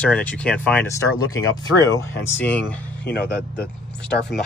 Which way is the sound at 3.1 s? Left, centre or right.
Left.